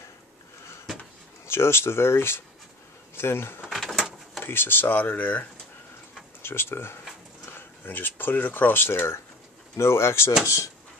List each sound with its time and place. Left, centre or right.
1.4 s speech: left
3.6 s a sound: centre
4.4 s speech: left
6.4 s speech: left
10.4 s speech: left